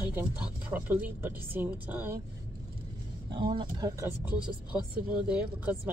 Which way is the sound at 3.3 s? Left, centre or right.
Centre.